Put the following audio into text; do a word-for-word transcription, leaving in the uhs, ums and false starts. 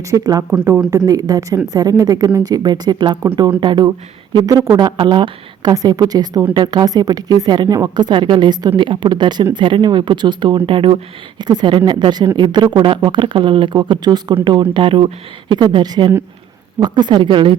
Bedsheet లాక్కుంటూ ఉంటుంది. దర్శన్ శరణ్య దగ్గర నుంచి బెడ్షీట్ లాక్కుంటూ ఉంటాడు. ఇద్దరు కూడా అలా కాసేపు చేస్తూ ఉంటారు. కాసేపటికి శరణ్య ఒక్కసారిగా లేస్తుంది. అప్పుడు దర్శన్ శరణ్య వైపు చూస్తూ ఉంటాడు. ఇక శరణ్య, దర్శన్ ఇద్దరు కూడా ఒకరి కళ్ళల్లోకి ఒకరు చూసుకుంటూ ఉంటారు. ఇక దర్శన్ ఒక్కసారిగా.